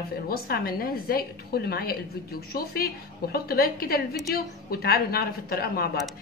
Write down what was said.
الوصفة عملناها إزاي، ادخلي معايا الفيديو وشوفي وحط لايك كده للفيديو وتعالوا نعرف الطريقة مع بعض.